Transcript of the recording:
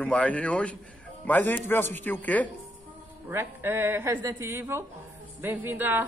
Filmagem hoje, mas a gente veio assistir o quê? Resident Evil, bem-vindo a